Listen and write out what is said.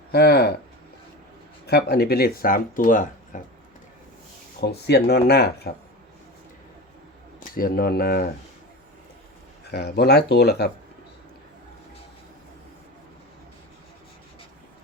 5ครับ อันนี้เป็นเลข3ตัวครับ ของเซียนนอนหน้าครับ เซียนนอนหน้า ครับบ่หลายตัวหรอกครับ